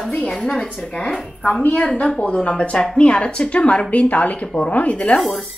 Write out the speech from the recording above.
வந்து எண்ணெய் வச்சுருக்கேன், கம்மியாக இருந்தால் போதும். நம்ம சட்னி அரைச்சிட்டு மறுபடியும் தாளிக்க போகிறோம். இதில் ஒரு